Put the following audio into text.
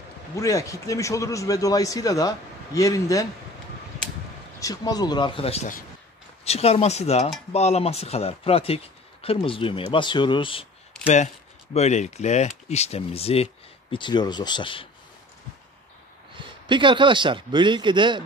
Buraya kilitlemiş oluruz ve dolayısıyla da yerinden çıkmaz olur arkadaşlar. Çıkarması da bağlaması kadar pratik. Kırmızı düğmeye basıyoruz ve böylelikle işlemimizi bitiriyoruz dostlar. Peki arkadaşlar, böylelikle de